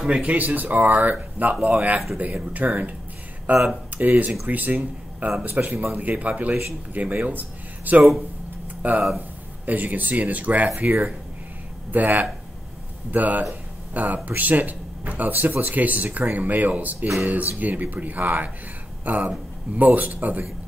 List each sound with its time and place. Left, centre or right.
0.0 s speech: right
6.0 s speech: right
7.2 s a sound: right
8.8 s speech: right